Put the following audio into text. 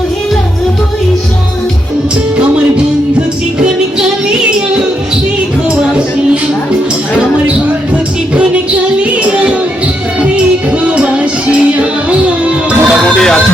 পহেলা বৈশাখ, আমার বন্ধু চিকন কালিয়া দেখো আসিয়া, আমার বন্ধু চিকন কালিয়া দেখো আসিয়া। মোটামুটি।